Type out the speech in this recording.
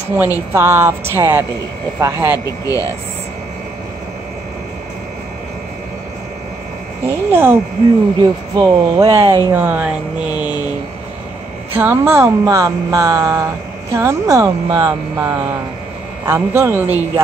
25 tabby, if I had to guess. Hello, beautiful. Hey, honey. Come on, Mama. Come on, Mama. I'm going to leave.